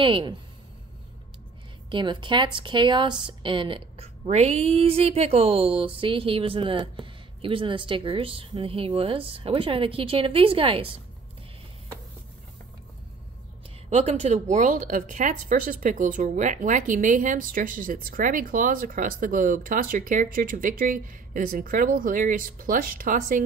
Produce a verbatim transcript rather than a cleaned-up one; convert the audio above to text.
Game. Game of Cats, Chaos, and Crazy Pickles. See, he was in the he was in the stickers, and he was. I wish I had a keychain of these guys. Welcome to the world of Cats versus Pickles, where wacky mayhem stretches its crabby claws across the globe. Toss your character to victory in this incredible, hilarious plush tossing.